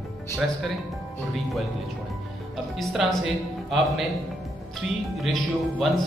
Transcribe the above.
Press करें और recoil के लिए छोड़ें। अब इस तरह से आपने 3:1।